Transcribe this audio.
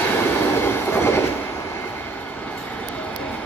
(no speech)